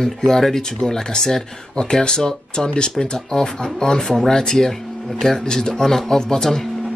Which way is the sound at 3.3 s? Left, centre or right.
Centre.